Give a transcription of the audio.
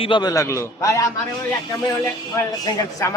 কিভাবে লাগলো? ভাই, আমার ওই একটা মেয়ে হলে সিঙ্গেল।